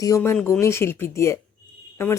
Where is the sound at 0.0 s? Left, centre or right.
Centre.